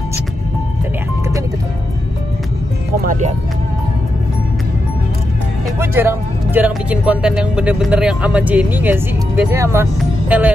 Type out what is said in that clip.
Dan ya, ikutin. Koma dia. Gue jarang jarang bikin konten yang bener-bener yang sama Jenny gak sih? Biasanya sama Helen.